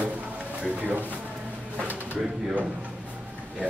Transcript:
Good heel. Good heel. Yeah.